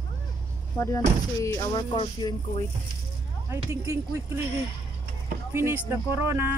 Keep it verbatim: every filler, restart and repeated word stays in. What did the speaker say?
What do you want to say our curfew in Kuwait? I thinking quickly finish the corona.